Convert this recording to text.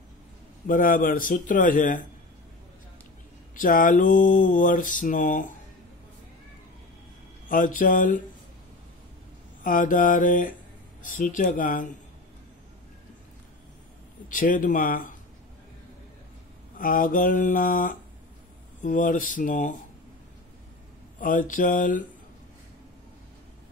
બરાબર સૂત્ર છે ચાલુ વર્ષનો અચલ આધારે સૂચકાંક છેદમાં આગળના વર્ષનો અચલ.